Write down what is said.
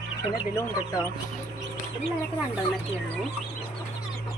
പിന്നെ ഇതിലും ഉണ്ട് കേട്ടോ. ഇതിലൊക്കെ രണ്ടെണ്ണൊക്കെ ഉള്ളൂ.